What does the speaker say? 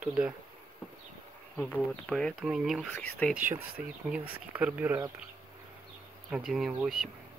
Туда. Вот, поэтому и нивовский стоит, еще стоит нивовский карбюратор 1.8.